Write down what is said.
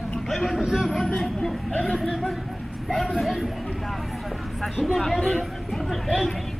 I want to say one thing to every people. Bible says, Book of Romans, chapter 8.